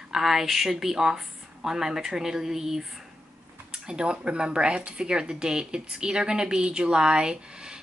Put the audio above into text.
I should be off on my maternity leave. I don't remember. I have to figure out the date. It's either going to be July.